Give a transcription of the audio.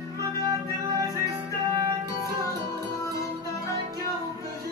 Mi piace l'esistenza, non è più.